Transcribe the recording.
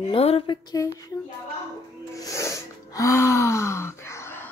Notification. Oh, God.